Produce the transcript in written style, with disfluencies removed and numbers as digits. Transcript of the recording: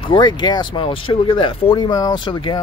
Great gas mileage too. Look at that, 40 miles to the gallon.